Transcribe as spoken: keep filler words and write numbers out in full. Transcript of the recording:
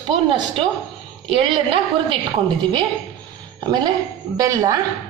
ಸ್ಪೂನಷ್ಟು ಎಳ್ಳನ್ನು ಹುರಿದಿಟ್ಕೊಂಡಿದ್ದೀವಿ. ಆಮೇಲೆ ಬೆಲ್ಲ.